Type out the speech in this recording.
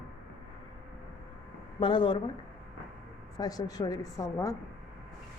Bana doğru bak. Saçlarını şöyle bir salla.